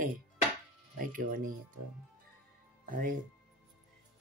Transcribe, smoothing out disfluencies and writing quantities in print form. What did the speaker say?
Ay, qué bonito. A ver.